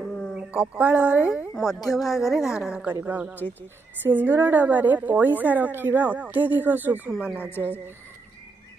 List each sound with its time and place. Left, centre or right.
0.0 s a sound: centre
0.3 s speech: centre
1.9 s a woman's voice: centre
3.0 s a woman's voice: right
7.1 s a woman's voice: centre